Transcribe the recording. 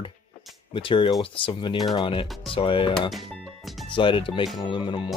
material with some veneer on it, so I decided to make an aluminum